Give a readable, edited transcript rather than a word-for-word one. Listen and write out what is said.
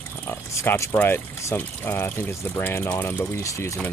Scotch-Brite, I think is the brand on them, but we used to use them in